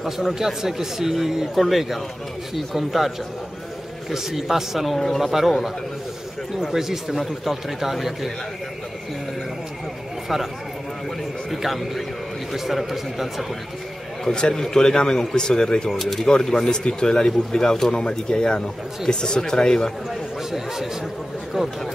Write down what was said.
Ma sono piazze che si collegano, si contagiano, che si passano la parola. Dunque esiste una tutt'altra Italia che farà ricambio di questa rappresentanza politica. Conservi il tuo legame con questo territorio. Ricordi quando hai scritto della Repubblica Autonoma di Chiaiano, sì, che si sottraeva? Sì, ricordo.